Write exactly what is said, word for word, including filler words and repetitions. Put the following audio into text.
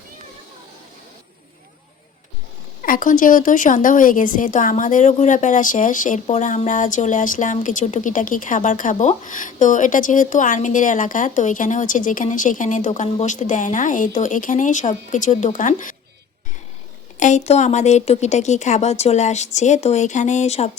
এখন যেহেতু সন্ধ্যা হয়ে গেছে, তো আমাদেরও ঘোরাফেরা শেষ। এরপর আমরা চলে আসলাম কিছু টুকিটাকি খাবার খাবো। তো এটা যেহেতু আর্মিদের এলাকা, তো এখানে হচ্ছে যেখানে সেখানে দোকান বসতে দেয় না, এই তো এখানে সব কিছুর দোকান। এই তো আমাদের টুকিটাকি খাবার চলে আসছে। তো এখানে সব।